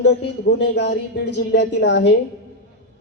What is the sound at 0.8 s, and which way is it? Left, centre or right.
A man's voice, left.